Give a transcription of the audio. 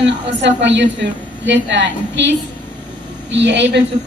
Also for you to live in peace, be able to.